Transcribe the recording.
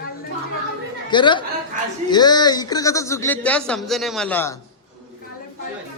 कर ए इकडे कसं चुकले त्या समजे नाही मला.